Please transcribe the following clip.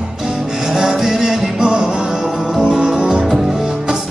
Have it anymore.